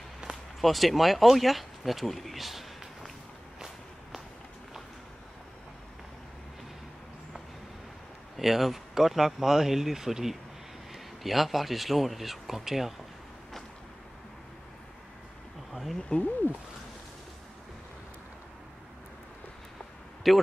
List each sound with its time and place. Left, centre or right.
0.2 s a sound: centre
0.6 s speech: centre
3.5 s walk: centre
8.4 s a man's voice: centre
15.7 s a sound: centre
20.2 s a man's voice: centre